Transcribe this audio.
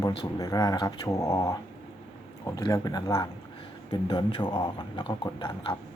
บนสุดเลยก็ได้นะครับ show all ผมจะเลือกเป็นอันล่าง เป็น don't show all ก่อน แล้วก็กด done ครับ